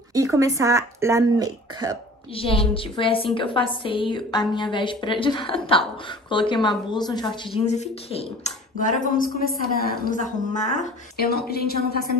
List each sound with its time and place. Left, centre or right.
0.1 s speech: centre
2.3 s a woman's voice: centre